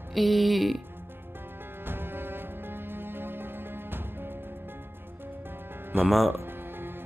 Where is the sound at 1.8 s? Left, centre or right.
Right.